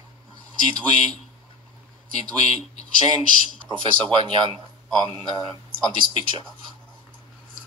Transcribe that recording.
Did we change Professor Wanyan on this picture?